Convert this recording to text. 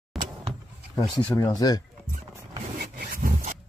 Can I see something else there?